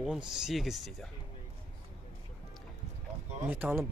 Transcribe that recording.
18 дейді. Метаны.